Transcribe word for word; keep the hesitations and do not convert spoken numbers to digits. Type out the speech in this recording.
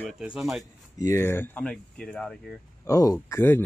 With this, I might. Yeah. I'm gonna get it out of here. Oh, goodness.